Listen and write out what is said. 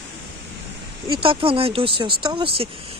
І так воно й досі осталося.